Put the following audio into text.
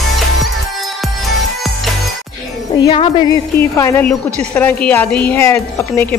यहाँ पे जी इसकी फ़ाइनल लुक कुछ इस तरह की आ गई है पकने के।